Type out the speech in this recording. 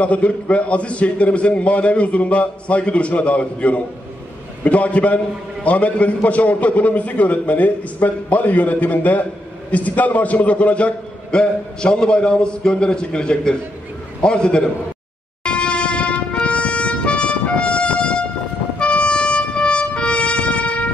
Atatürk ve aziz şehitlerimizin manevi huzurunda saygı duruşuna davet ediyorum. Mütakiben Ahmet Vefik Paşa Ortaokulu Müzik Öğretmeni İsmet Bali yönetiminde İstiklal Marşımız okunacak ve şanlı bayrağımız göndere çekilecektir. Arz ederim.